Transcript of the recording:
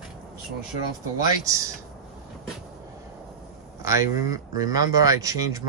Just want to shut off the lights. I remember I changed